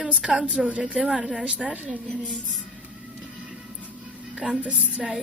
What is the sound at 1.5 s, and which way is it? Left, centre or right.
Speech, right.